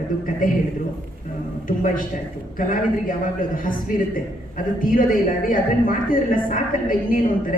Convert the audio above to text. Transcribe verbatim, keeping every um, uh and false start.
ಅದು ಕತೆ ಹೇಳಿದ್ರು, ತುಂಬ ಇಷ್ಟ ಆಯಿತು. ಕಲಾವಿದ್ರಿಗೆ ಯಾವಾಗಲೂ ಅದು ಹಸಿವಿರುತ್ತೆ, ಅದು ತೀರೋದೇ ಇಲ್ಲ ರೀ. ಅದ್ರಲ್ಲಿ ಮಾಡ್ತಿದ್ರಲ್ಲ ಸಾಕಲ್ವ, ಇನ್ನೇನು ಅಂತಾರೆ.